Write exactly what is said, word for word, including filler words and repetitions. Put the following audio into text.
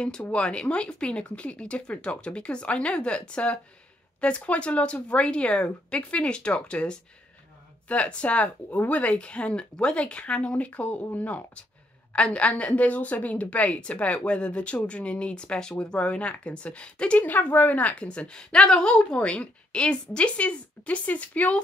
Into one. It might have been a completely different doctor, because I know that uh, there's quite a lot of radio Big Finish doctors that uh, were they can were they canonical or not? And, and and there's also been debate about whether the Children in Need special with Rowan Atkinson. They didn't have Rowan Atkinson. Now the whole point is this is this is fuel.